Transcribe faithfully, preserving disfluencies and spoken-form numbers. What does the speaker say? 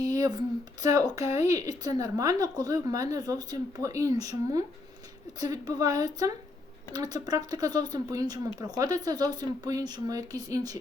І це окей, і це нормально, коли в мене зовсім по-іншому це відбувається. Ця практика зовсім по-іншому проходиться, зовсім по-іншому якісь інші.